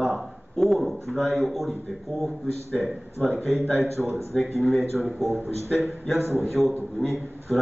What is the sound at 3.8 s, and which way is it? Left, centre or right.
Speech, right.